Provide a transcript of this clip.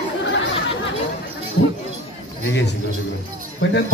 Nggih, nggih, segera, segera. Wénten.